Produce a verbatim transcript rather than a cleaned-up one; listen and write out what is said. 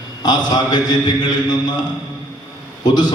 ആ സാഹചര്യങ്ങളിൽ നിന്ന് പൊതു.